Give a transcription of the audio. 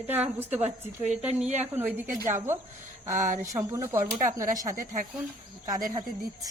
এটা বুঝতে পারছি। তো এটা নিয়ে এখন ওইদিকে যাব, আর সম্পূর্ণ পর্বটা আপনারা সাথে থাকুন, কাদের হাতে দিচ্ছি।